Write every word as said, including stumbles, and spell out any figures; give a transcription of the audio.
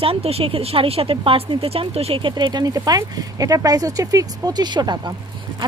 চান তো সেই শাড়ির সাথে পার্স নিতে চান তো সেই ক্ষেত্রে এটা নিতে পারেন। এটার প্রাইস হচ্ছে ফিক্স পঁচিশশো টাকা।